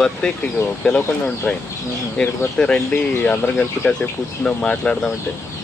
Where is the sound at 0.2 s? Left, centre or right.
Centre.